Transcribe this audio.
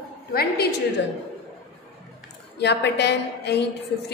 20 children. यहाँ पे 10, 8, 15।